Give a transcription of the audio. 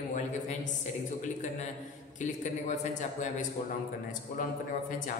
Mobile के friends settings को click करना है। क्लिक करने के बाद फ्रेंड्स आपको यहाँ पे स्क्रॉल डाउन करना है। स्क्रॉल डाउन करने के बाद फ्रेंड्स यहाँ।